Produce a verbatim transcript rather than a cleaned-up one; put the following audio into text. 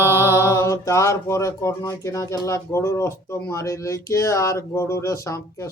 তারপরে কর্ণ কিনা কেলা গরুর অস্ত্র মারিলেকে আর গরুরে সাপকে।